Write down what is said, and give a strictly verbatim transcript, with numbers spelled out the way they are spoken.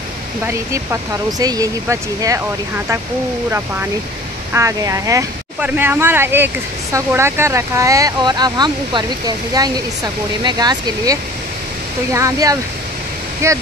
भरी थी पत्थरों से, यही बची है और यहाँ तक पूरा पानी आ गया है। ऊपर में हमारा एक सगोड़ा कर रखा है और अब हम ऊपर भी कैसे जाएंगे इस सगोड़े में घास के लिए। तो यहाँ भी अब ये।